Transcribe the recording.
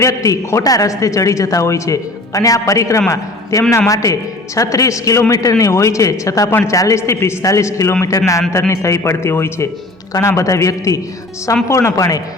વ્યક્તિ ખોટા રસ્તે ચડી જતા હોય છે અને આ પરિક્રમા તેમના માટે 36 કિલોમીટરની હોય છે, છતાં પણ 40થી 45 કિલોમીટરના અંતરની થઈ પડતી હોય છે. ઘણા બધા વ્યક્તિ સંપૂર્ણપણે.